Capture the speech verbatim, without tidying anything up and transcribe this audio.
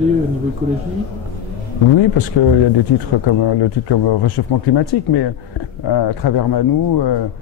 Au niveau écologie? Oui, parce qu'il y a des titres comme le titre comme Réchauffement climatique, mais à travers Manou, euh,